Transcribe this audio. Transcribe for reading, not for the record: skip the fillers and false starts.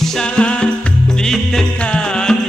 Salah ditekani.